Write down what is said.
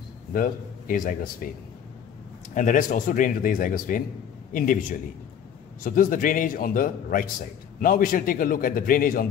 The azygos vein. And the rest also drain into the azygos vein individually. So this is the drainage on the right side. Now we shall take a look at the drainage on